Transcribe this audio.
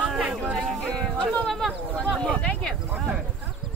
One more, one more, one more. Thank you.